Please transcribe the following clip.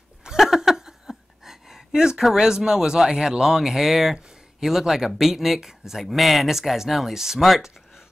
His charisma was like, he had long hair. He looked like a beatnik. It's like, man, this guy's not only smart,